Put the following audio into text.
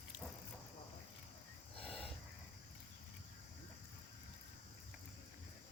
(no speech)